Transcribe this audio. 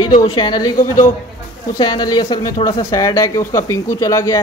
दो हुसैन अली को भी दो। हुसैन अली असल में थोड़ा सा सैड है कि उसका पिंकू चला गया।